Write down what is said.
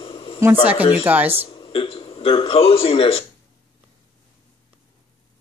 One second, you guys. They're posing as.